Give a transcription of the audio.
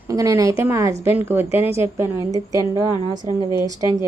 ఇంకా నేనైతే మా హస్బెండ్కి వద్దనే చెప్పాను, ఎందుకు తినడం అనవసరంగా వేస్ట్ అని చెప్పి.